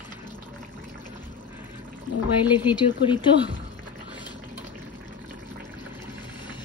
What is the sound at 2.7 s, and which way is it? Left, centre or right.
Speech, centre.